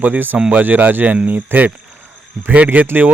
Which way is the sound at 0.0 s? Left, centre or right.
Right.